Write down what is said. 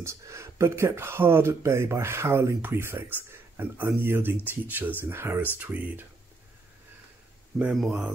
but kept hard at bay by howling prefects and unyielding teachers in Harris tweed. Memoirs.